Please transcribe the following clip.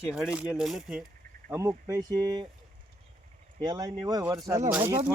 હળી ગયેલી નથી. અમુક પૈસી પેલાની હોય વરસાદમાં એ.